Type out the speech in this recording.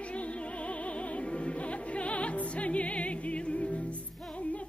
Опять Онегин стал на